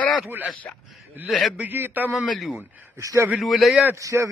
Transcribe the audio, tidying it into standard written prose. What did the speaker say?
والأسع اللي يحب يجي طامة مليون، اشتا في الولايات، اشتا.